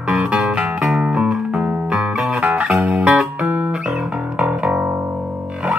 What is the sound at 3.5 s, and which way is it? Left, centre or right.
Music, right.